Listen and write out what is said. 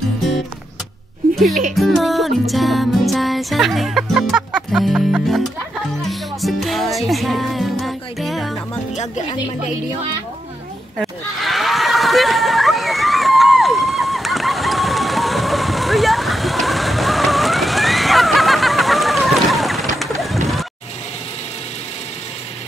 Good morning, 잠은 잘 잤니? Baby. 스킨십 Ay, kay dira na magiagaan man dai diya.